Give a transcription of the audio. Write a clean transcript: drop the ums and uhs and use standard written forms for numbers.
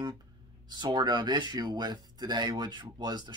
sort of issue with today, which was the